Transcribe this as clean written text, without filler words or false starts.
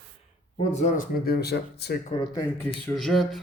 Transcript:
От зараз ми дивимося цей коротенький сюжет.